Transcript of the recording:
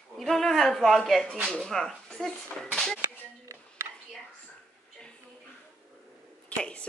You don't know how to vlog yet, do you, huh? Sit. Sit. Okay, so.